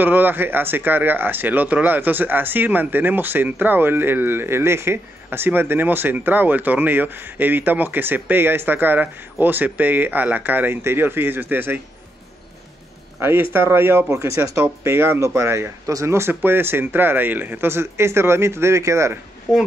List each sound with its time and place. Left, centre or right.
0.0 s speech: right
13.2 s speech: right